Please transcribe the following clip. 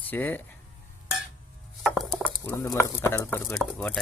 உளுந்து பருப்பு கடலை பருப்பு எடுத்து போட்டாச்சு.